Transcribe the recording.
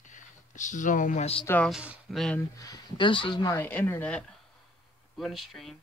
This is all my stuff. Then this is my internet. Windstream.